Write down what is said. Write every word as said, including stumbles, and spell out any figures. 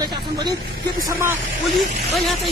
छन् भने केपी शर्मा ओली र यहाँ चाहिँ।